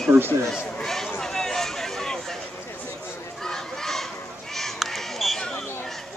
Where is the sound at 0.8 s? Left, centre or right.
Centre.